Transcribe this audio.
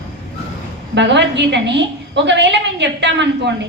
భగవద్గీతని ఒకవేళ మేము చెప్తామనుకోండి.